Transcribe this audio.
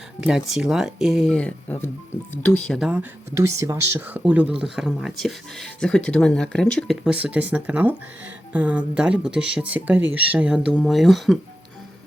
Для тіла і в духі, да, в дусі ваших улюблених ароматів. Заходьте до мене на кремчик, підписуйтесь на канал. Далі буде ще цікавіше, я думаю.